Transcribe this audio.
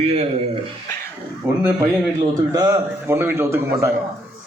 ஒண்ணு பையன் வீட்டில் ஒத்துக்கிட்டா பொண்ணு வீட்டில் ஒத்துக்க மாட்டாங்க.